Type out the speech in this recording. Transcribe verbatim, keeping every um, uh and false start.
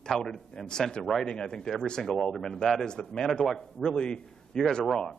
Touted and sent in writing, I think, to every single alderman, and that is that Manitowoc really, you guys are wrong.